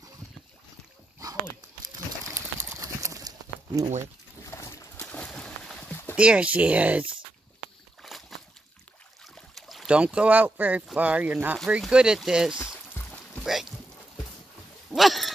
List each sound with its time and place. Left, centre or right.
2.2 s clip-clop: right
4.5 s boat: left
5.3 s a sound: centre
5.8 s a sound: left
6.1 s speech: centre
8.0 s a sound: centre
9.2 s boat: centre
9.8 s speech: centre
11.9 s speech: centre
13.0 s music: left
13.4 s a sound: centre
15.0 s dog: centre